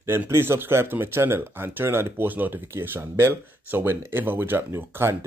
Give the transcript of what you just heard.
then please subscribe to my channel and turn on the post notification bell so whenever we drop new content,